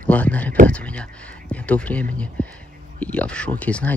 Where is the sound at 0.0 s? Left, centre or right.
Centre.